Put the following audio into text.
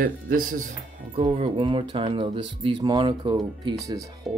This is, I'll go over it one more time though. These Monaco pieces hold.